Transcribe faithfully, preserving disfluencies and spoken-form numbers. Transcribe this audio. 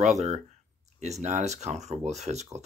Brother is not as comfortable with physical.